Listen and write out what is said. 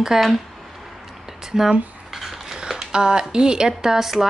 Цена. И это